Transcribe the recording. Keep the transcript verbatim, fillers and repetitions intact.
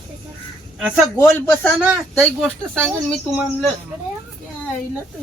असं गोल बसा ना, तही गोष्ट सांगेन मी तुम्हाला. त्या आईला तर.